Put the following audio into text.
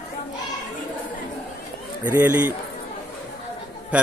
Really.